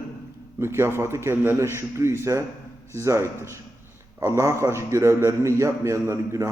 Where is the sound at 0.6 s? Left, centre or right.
Right.